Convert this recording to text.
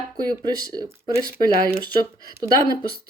Пришпиляю, щоб туди не